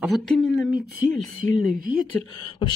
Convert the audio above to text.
А вот именно метель, сильный ветер. Вообще.